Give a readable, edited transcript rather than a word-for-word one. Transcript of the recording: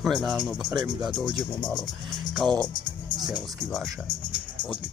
Fenomenalno, barem da dođemo malo kao seoski vašar. Odlično.